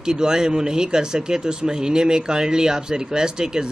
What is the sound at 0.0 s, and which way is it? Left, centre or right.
Speech, right.